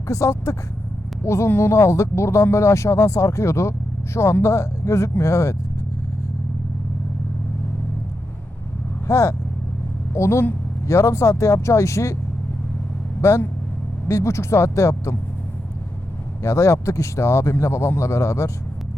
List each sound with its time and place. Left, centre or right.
0.1 s speech: left
9.0 s speech: left
13.2 s speech: left
16.4 s speech: left